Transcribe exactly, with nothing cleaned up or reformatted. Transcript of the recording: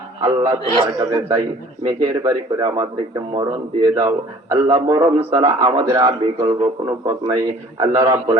আল্লাহ তোমার কাছে চাই, মেহেরবানি করে আমাদেরকে মরণ দিয়ে দাও। আল্লাহ, মরণ ছাড়া আমাদের আর বিকল্প কোনো পথ নাই। আল্লাহ রাব্বুল।